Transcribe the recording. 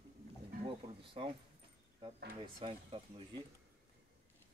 Com boa produção, tanto no Essane quanto no Gi.